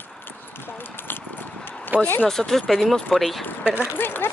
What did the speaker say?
Pues nosotros pedimos por ella, ¿verdad?